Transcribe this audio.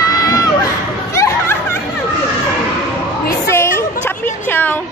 Say, Chappy Chow.